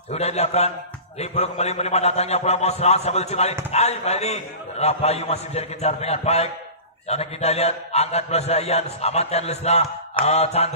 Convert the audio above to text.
Sudah dilakukan. Libero kembali menerima datangnya bola mau serang sampai kali. Kali ini Rapayu masih bisa dikejar dengan baik. Dan kita lihat angkat bola Ian, selamatkan Lesna Chandra.